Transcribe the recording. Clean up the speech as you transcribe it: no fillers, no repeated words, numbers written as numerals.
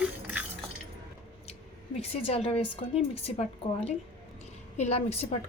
Mixie జార్లో వేసుకొని mixie పట్టుకోవాలి. ఇలా మిక్సీ.